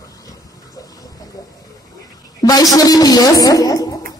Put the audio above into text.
Vaishnavi PS.